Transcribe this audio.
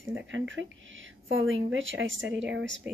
In the country, following which I studied aerospace.